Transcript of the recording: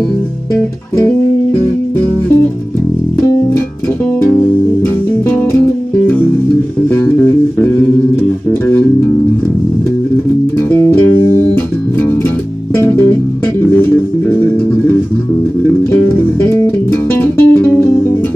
(no speech)